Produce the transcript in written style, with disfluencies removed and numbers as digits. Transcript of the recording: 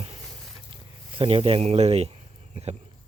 ข้าวเหนียวแดงเมืองเลยนะครับ